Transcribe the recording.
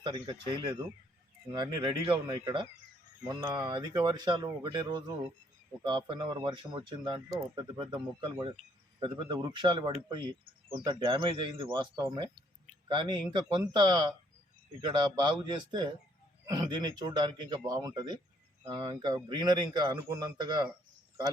ఇంకా చేయలేదు, ఇంకా అన్నీ రెడీగా ఉన్నాయి ఇక్కడ. మొన్న అధిక వర్షాలు ఒకటే రోజు ఒక half an hour వర్షం వచ్చిన దాంట్లో పెద్ద పెద్ద మొక్కలు పడి, పెద్ద పెద్ద వృక్షాలు పడిపోయి కొంత డ్యామేజ్ అయింది వాస్తవమే. కానీ ఇంకా కొంత ఇక్కడ బాగు చేస్తే దీన్ని చూడడానికి ఇంకా బాగుంటుంది. ఇంకా గ్రీనరీ ఇంకా అనుకున్నంతగా.